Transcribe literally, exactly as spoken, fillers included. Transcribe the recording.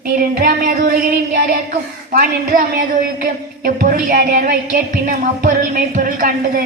நீரின்றி அமையாது உலகினின் யார் யார்க்கும் வானின்று அமையாது ஒழுக்கு. எப்பொருள் யார் யார்வாய் கேட்பினும் அப்பொருள் மெய்ப்பொருள் காண்பது.